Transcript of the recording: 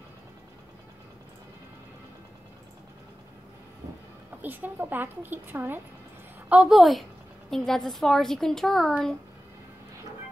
Oh, he's gonna go back and keep turning. Oh boy, I think that's as far as you can turn.